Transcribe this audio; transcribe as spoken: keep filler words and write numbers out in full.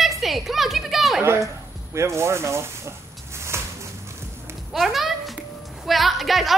Next thing. Come on, keep it going. Okay. We have a watermelon. Watermelon? Wait, I, guys, I